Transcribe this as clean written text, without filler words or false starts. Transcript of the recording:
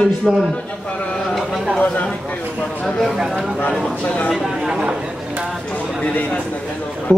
Islam.